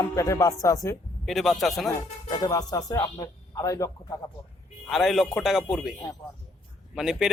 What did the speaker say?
পেটে বাচ্চা আছে। পেটে বাচ্চা আছে না? হ্যাঁ, পেটে বাচ্চা আছে, আপনার 2.5 লক্ষ টাকা পড়বে। 2.5 লক্ষ টাকা পড়বে। হ্যাঁ, পড়বে। মানে পেটে।